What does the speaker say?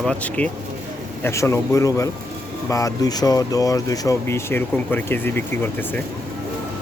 আজকে 190 রুবেল বা 210, 220 এরকম করে কেজি বিক্রি করতেছে।